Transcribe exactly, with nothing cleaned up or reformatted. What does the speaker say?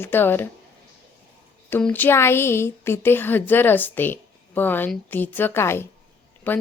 तर? तुमची आई तिथे हजर असते, पण तिचं काय? पण.